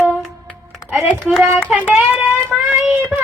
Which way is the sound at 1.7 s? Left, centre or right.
Centre.